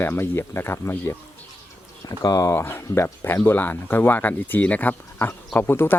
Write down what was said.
มาเหยียบนะครับมาเหยียบ แล้วก็แบบแผนโบราณค่อยว่ากันอีกทีนะครับอ่ะขอบคุณทุกท่าน